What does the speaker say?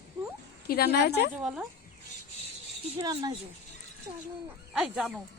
কি রান্না হয়েছে বলো? কি কি রান্না হয়েছে? এই জানো।